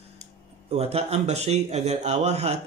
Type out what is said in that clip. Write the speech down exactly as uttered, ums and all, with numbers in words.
واتە ئەم بەشەی ئەگەر ئاوا هات.